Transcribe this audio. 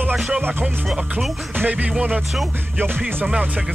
Like Sherlock Holmes for a clue, maybe one or two. Yo, peace, I'm out. Check.